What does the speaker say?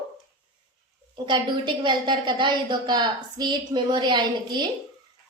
ఇంకా డ్యూటీకి వెళ్తారు కదా, ఇదొక స్వీట్ మెమొరీ ఆయనకి.